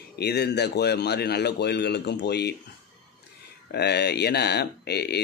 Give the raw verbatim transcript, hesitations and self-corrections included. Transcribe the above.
இது இந்த கோ மாதிரி நல்ல கோயில்களுக்கும் போய், ஏன்னா.